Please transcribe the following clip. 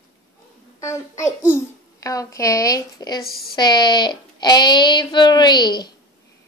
I E. Okay, it said Avery.